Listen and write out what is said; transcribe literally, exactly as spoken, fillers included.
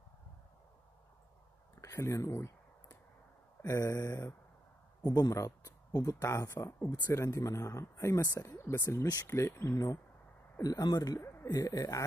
خلينا نقول آه وبمرض وبتعافى وبتصير عندي مناعة، هي مسألة. بس المشكلة إنه الأمر.